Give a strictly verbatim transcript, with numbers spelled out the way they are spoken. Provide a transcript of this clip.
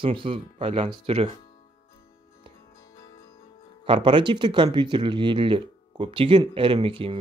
Сымсыз байланыс түрі. Корпоративтік компьютерлік желілер көптеген ірі мекеме.